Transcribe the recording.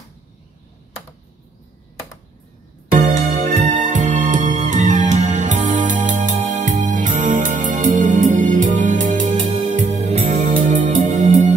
(no speech)